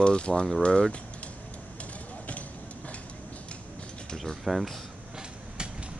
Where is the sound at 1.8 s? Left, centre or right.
Left.